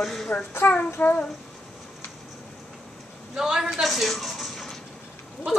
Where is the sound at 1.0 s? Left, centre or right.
Left.